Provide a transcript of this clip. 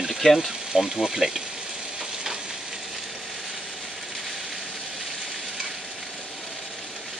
Decant onto a plate.